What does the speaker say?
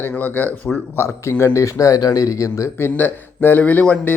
കാര്യങ്ങളൊക്കെ full working കണ്ടീഷനായിട്ടാണ് ഇരിക്കുന്നത്. പിന്നെ നിലവിൽ വണ്ടി.